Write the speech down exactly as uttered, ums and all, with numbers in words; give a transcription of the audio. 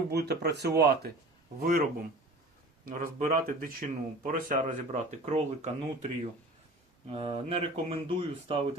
Будете працювати виробом, розбирати дичину, порося розібрати, кролика, нутрію. Е, Не рекомендую ставити.